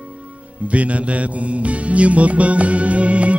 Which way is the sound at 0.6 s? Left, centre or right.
Right.